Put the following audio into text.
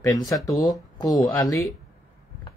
เป๋นศัตรู๋กู้อริ